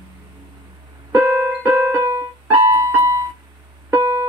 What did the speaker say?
(no speech)